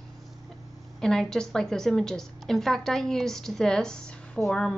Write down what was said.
And I just like those images. In fact, I used this for